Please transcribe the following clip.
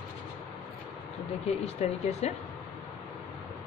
तो देखिए इस तरीके से।